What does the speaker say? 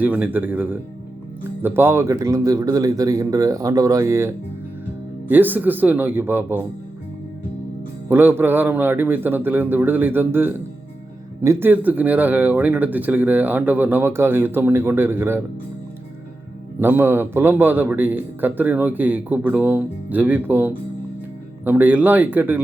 ஜீவனை தருகிறது. இந்த பாவக்கட்டிலிருந்து விடுதலை தருகின்ற ஆண்டவராகிய இயேசு கிறிஸ்துவை நோக்கி பார்ப்போம். உலக பிரகாரமான அடிமைத்தனத்திலிருந்து விடுதலை தந்து நித்தியத்துக்கு நேராக வழிநடத்தி செல்கிற ஆண்டவர் நமக்காக யுத்தம் பண்ணி கொண்டே இருக்கிறார். நம்ம புலம்பாதபடி கர்த்தரை நோக்கி கூப்பிடுவோம், ஜெபிப்போம். நம்முடைய எல்லா இக்கட்டுகளிலும்.